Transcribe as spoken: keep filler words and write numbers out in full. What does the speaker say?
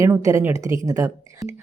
Renu തെരഞ്ഞെടുത്തിരിക്കുന്നത്.